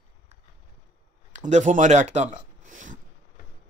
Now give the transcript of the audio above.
Det får man räkna med.